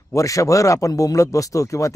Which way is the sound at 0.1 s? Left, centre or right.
Left.